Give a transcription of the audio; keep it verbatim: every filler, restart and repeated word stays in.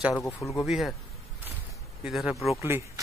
चार गो फूल गोभी है, इधर है ब्रोकली।